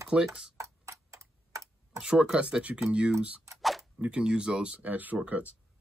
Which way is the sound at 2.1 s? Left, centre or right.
Centre.